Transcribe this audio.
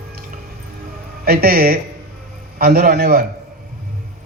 అయితే అందరూ అనేవారు.